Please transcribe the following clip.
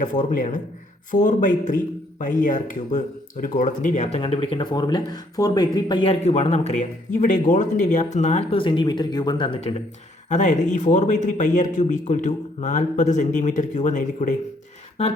ഫോർമുലയാണ് 4/3 pi r cube. ഒരു ഗോളത്തിന്റെ വ്യാപ്തം കണ്ടുപിടിക്കേണ്ട formula 4/3 pi r ക്യൂബാണ് നമുക്കറിയാം. ഇവിടെ ഗോളത്തിന്റെ വ്യാപ്തം 40 സെൻറ്റിമീറ്റർ ക്യൂബ് എന്ന് തന്നിട്ടുണ്ട്. അതായത് ഈ 4/3 pi r cube equal to 40 centimetre cube എന്ന് എഴുതിക്കൂടെ?